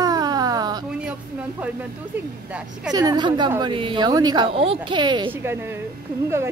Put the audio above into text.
돈이 없으면 벌면 또 생긴다. 시간은 한간번이 영원히 가. 오케이. 시간을 금과.